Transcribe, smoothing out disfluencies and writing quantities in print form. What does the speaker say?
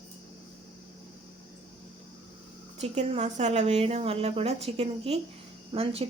Chicken masala వేయడం వల్ల కూడా చికెన్కి మంచి.